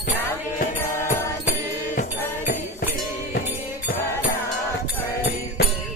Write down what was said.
Rajarajeshwari Shri.